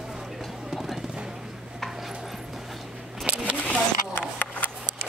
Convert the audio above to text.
We do.